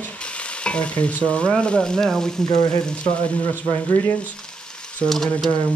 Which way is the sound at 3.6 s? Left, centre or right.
Left.